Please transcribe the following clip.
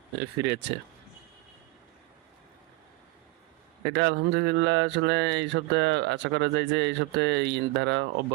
ফিরেছে। এটা আলহামদুলিল্লাহ। আসলে এই সপ্তাহে আশা করা যায় যে এই সপ্তাহে এই ধারা।